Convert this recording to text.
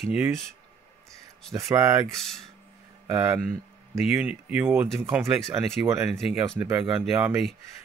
Can use. So the flags, the Union War, different conflicts, and if you want anything else in the Burgundy army.